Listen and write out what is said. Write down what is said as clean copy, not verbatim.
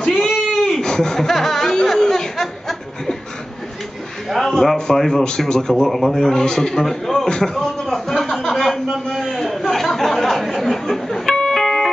That fiver seems like a lot of money all of a sudden, doesn't it?